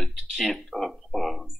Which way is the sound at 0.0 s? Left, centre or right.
Centre.